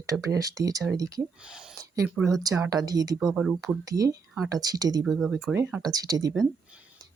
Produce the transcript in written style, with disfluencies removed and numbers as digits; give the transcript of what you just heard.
একটা ব্রাশ দিয়ে চারিদিকে। এরপরে হচ্ছে আটা দিয়ে দিব, আবার উপর দিয়ে আটা ছিটে দিব, এভাবে করে আটা ছিটে দিবেন।